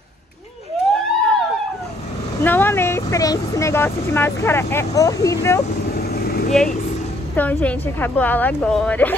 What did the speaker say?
Não amei a experiência, esse negócio de máscara é horrível. E é isso. Então, gente, acabou a aula agora.